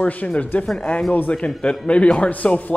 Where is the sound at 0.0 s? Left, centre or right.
Left.